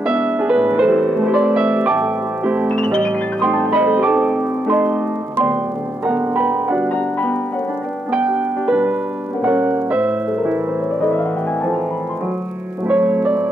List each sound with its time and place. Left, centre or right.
0.4 s music: centre
2.7 s piano: centre
3.7 s music: centre
6.0 s music: right
8.1 s music: centre
12.8 s music: right